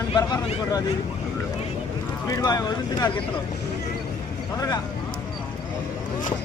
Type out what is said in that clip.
బరబర అనుకుంటారు. అది స్పీడ్ బాగా వదులుతున్నారు గిత్తలు తొందరగా.